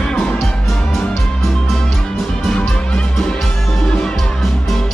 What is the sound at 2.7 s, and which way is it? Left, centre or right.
Music, centre.